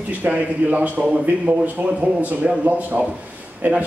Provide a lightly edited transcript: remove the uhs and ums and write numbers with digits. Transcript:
Kijken die langskomen, windmolens, gewoon het Hollandse landschap. En als